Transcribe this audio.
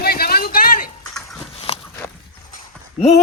ભાઈ, જવાનું કર. હું.